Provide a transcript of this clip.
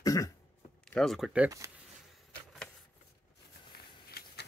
That was a quick day.